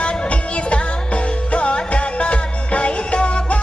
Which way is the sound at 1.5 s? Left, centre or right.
Left.